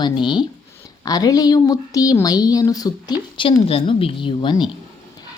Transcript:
ಅರಳೆಯು ಮುತ್ತಿ ಮೈಯನು ಸುತ್ತಿ ಚಂದ್ರನು ಬಿಗಿಯುವನೆ.